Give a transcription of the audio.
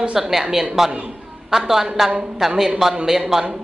សុទ្ធអ្នកមានបុណ្យ អត់ទាន់ដឹងថាមានបុណ្យមានបុណ្យ។